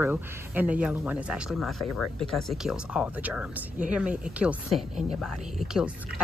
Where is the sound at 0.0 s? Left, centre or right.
Centre.